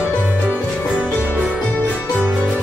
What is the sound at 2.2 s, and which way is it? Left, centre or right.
Music, centre.